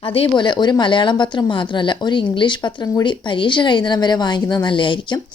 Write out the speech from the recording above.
അതേപോലെ ഒരു മലയാളം പത്രം മാത്രമല്ല, ഒരു ഇംഗ്ലീഷ് പത്രം കൂടി പരീക്ഷ കഴിയുന്നിടം വരെ വാങ്ങിക്കുന്നത് നല്ലതായിരിക്കും.